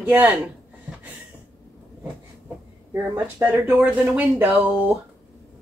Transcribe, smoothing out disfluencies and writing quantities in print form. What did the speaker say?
Again, you're a much better door than a window.